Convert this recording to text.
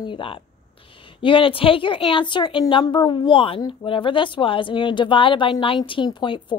You that. You're going to take your answer in number 1, whatever this was, and you're going to divide it by 19.4.